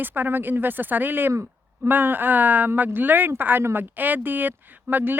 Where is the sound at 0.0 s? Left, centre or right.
Right.